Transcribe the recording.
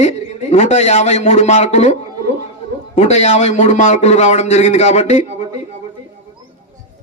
153 మార్కులు, 153 మార్కులు రావడం జరిగింది కాబట్టి.